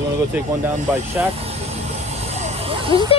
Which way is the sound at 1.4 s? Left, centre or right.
Right.